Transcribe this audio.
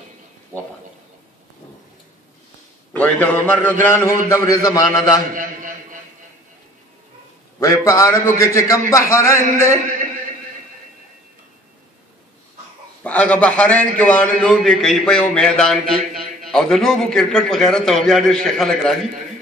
وفات. وای د عمر رضی الله عنه دور زمانہ ده، وای په عربو کې چې کم بحرین دی، په هغه بحرین کې واړه لوبې کوي په یو میدان کې، او د لوبو کرکټ په غیرت او بیا ډېر شي خلک راځي.